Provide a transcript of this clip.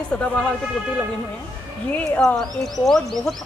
सदाबहार के पौधे लगे हुए हैं। ये एक और बहुत।